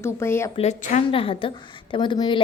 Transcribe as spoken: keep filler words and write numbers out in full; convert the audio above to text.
तूपही आपलं छान राहतं, त्यामुळे तुम्ही.